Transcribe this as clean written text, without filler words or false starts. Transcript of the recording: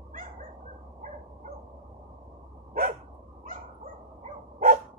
(no speech)